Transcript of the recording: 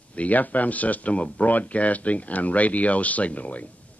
The FM system of broadcasting and radio signaling.